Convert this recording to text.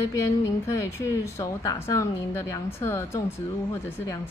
这边您可以去手打上您的量测种植物或者是量。